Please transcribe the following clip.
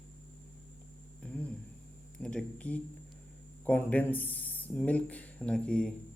এটা কি condense milk নাকি?